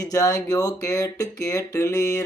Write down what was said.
જાગ્યો કેટ કેટલી.